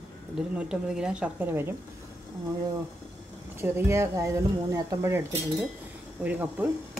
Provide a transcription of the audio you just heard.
ഇതൊരു 150 ഗ്രാം ശർക്കര വരും. ഒരു ചെറിയ ഇതായതുകൊണ്ട് 3 ഏത്തമ്പഴം എടുത്തിട്ടുണ്ട്. ഒരു കപ്പ്.